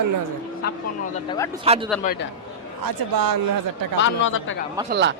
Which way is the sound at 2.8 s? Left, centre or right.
Right.